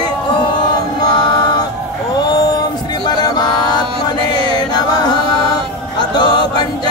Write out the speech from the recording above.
ओम श्री परमात्मने नमः। अतो पंच।